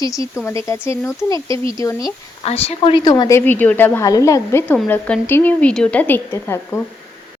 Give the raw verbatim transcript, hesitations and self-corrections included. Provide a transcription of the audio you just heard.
এসেছি তোমাদের কাছে নতুন একটা ভিডিও নিয়ে। আশা করি তোমাদের ভিডিওটা ভালো লাগবে, তোমরা কন্টিনিউ ভিডিওটা দেখতে থাকো।